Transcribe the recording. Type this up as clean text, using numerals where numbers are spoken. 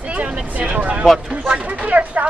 Watusi. Watusi are South.